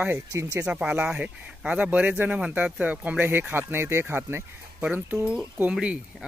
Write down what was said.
आहे चिंचेचा पाला आहे. आता बरेच जण म्हणतात कोंबड्या हे खात नाही ते खात नाही, परंतु कोंबडी